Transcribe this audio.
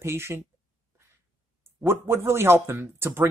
patient would really help them to bring